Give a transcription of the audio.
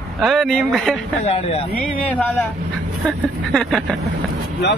अरे नीम का झाड़ यार। नीम है साला।